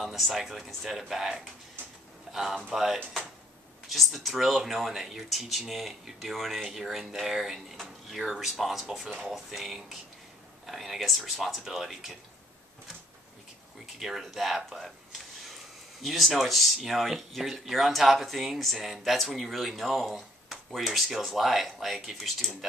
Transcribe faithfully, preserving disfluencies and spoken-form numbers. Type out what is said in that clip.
On the cyclic instead of back. Um, but just the thrill of knowing that you're teaching it, you're doing it, you're in there, and, and you're responsible for the whole thing. I mean, I guess the responsibility could, we could, we could get rid of that, but you just know it's, you know, you're, you're on top of things, and that's when you really know where your skills lie. Like if your student